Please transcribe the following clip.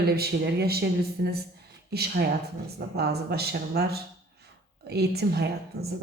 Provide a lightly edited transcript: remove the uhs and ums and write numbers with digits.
Bir şeyler yaşayabilirsiniz. İş hayatınızda bazı başarılar, eğitim hayatınızda.